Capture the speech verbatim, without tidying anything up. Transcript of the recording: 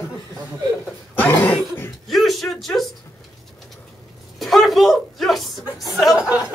I think you should just purple yourself.